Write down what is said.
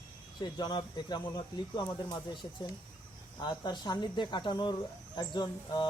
সে জনাব একরামুল হক লিকু আমাদের মাঝে এসেছেন। তার সান্নিধ্যে কাটানোর একজন।